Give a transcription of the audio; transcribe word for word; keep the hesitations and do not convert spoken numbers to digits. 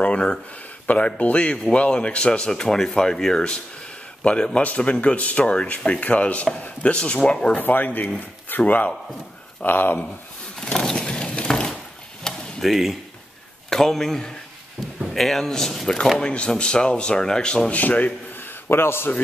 Owner, but I believe well in excess of twenty-five years. But it must have been good storage, because this is what we're finding throughout. Um, the coaming ends, the coamings themselves are in excellent shape. What else have you